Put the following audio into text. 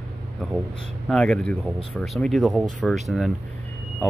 The holes. Now I got to do the holes first. Let me do the holes first, and then I'll